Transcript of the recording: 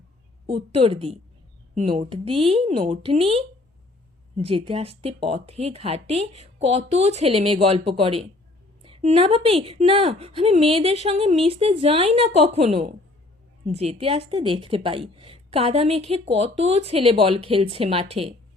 উত্তর দিই, নোট দিই, নোট নিই। যেতে আসতে পথে ঘাটে কত ছেলে মেয়ে গল্প করে, না বাপি না, আমি মেয়েদের সঙ্গে মিশতে যাই না কখনো। যেতে আসতে দেখতে পাই কাদা মেখে কত ছেলে বল খেলছে মাঠে।